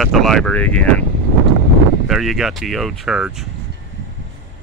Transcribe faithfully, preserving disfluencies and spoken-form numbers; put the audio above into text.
At the library again. There you got the old church.